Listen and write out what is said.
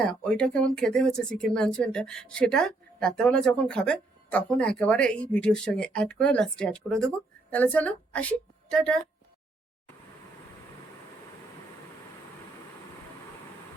হ্যাঁ, ওইটা কেমন খেতে হচ্ছে চিকেন মাঞ্চুরিয়ানটা, সেটা রাত্রেবেলা যখন খাবে তখন একেবারে এই ভিডিওর সঙ্গে অ্যাড করে লাস্টে অ্যাড করে দেবো। তাহলে চলো আসি, টাটা।